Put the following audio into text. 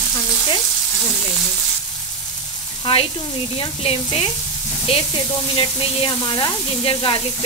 हम इसे भून लेंगे। High to medium flame पे 1 से 2 मिनट में ये हमारा जिंजर गार्लिक।